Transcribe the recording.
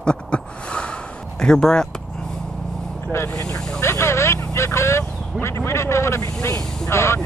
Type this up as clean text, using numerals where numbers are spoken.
I hear Brap. Thanks for waiting, dickholes. We didn't want to be seen.